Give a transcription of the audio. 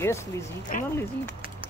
Yes, Lizzie. Come on, Lizzie.